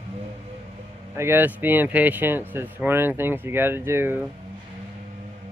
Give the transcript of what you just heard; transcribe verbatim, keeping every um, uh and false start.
I guess being patient is one of the things you gotta do.